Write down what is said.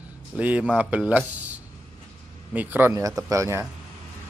15 mikron ya tebalnya.